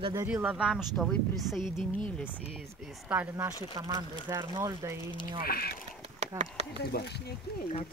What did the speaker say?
Благодарила вам, что вы присоединились и стали нашей командой за Арнольда и Ниоль. Спасибо.